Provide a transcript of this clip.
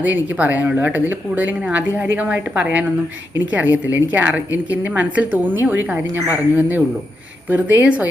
അതെനിക്ക് പറയാനുള്ളൂ കേട്ടോ. ഇതിൽ കൂടുതലിങ്ങനെ ആധികാരികമായിട്ട് പറയാനൊന്നും എനിക്കറിയത്തില്ല. എനിക്ക് എന്റെ മനസ്സിൽ തോന്നിയ ഒരു കാര്യം ഞാൻ പറഞ്ഞു എന്നേ ഉള്ളൂ. വെറുതെ സ്വയം.